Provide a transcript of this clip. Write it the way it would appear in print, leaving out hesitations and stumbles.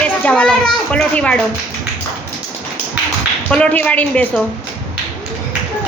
બેસી જાઓ, હાલો, પલોઠી વાળો, પલોઠી વાળીને બેસો.